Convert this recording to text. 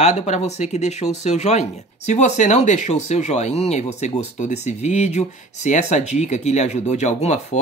Para você que deixou o seu joinha. Se você não deixou o seu joinha e você gostou desse vídeo, se essa dica aqui lhe ajudou de alguma forma,